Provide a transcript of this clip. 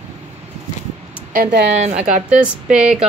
And then I got this big